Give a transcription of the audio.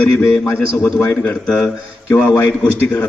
गरीब आहे, माझ्यासोबत वाईट घडतं किंवा वाईट गोष्टी घडत.